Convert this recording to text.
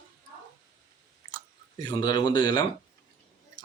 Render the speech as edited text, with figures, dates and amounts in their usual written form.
এই অন্ধকারের মধ্যে গেলাম।